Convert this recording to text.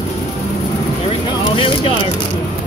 Here it comes. Oh, here we go.